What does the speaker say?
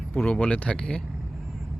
পুরো বলে থাকে।